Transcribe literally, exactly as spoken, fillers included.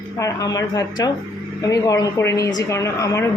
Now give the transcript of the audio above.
আর আমার ভাতটাও আমি গরম করে নিয়েছি, কারণ আমারও।